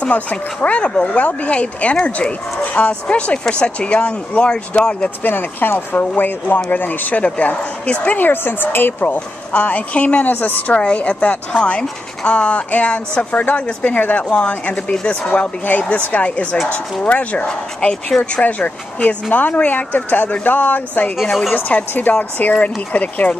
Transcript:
The most incredible, well-behaved energy, especially for such a young, large dog that's been in a kennel for way longer than he should have been. He's been here since April and came in as a stray at that time. And so for a dog that's been here that long and to be this well-behaved, this guy is a treasure, a pure treasure. He is non-reactive to other dogs. We just had two dogs here and he could have cared